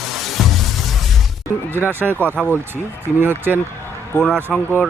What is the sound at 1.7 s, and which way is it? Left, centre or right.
Speech, right.